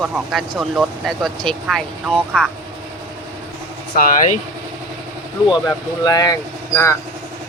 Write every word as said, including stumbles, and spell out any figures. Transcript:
ส่วนของการชนรถและตรวจเช็คภายนอกค่ะ สาย รั่วแบบรุนแรงนะฮะ